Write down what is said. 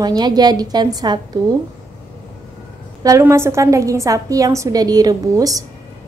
Semuanya jadikan satu. Lalu masukkan daging sapi yang sudah direbus.